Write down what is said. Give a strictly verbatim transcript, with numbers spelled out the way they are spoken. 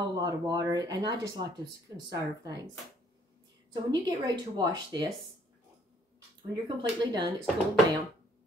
Whole lot of water, and I just like to conserve things. So when you get ready to wash this, when you're completely done, it's cooled down.